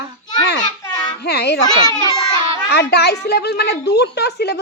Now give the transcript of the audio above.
হ্যাঁ, এরকম। আর ডাইসিলেবল মানে দুটো সিলেবল।